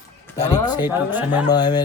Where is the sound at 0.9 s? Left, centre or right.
Centre.